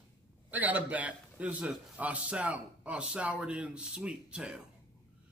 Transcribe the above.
They got a back. It says a soured and sweet tail.